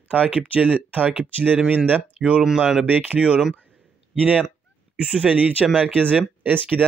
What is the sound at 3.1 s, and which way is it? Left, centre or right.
Speech, right.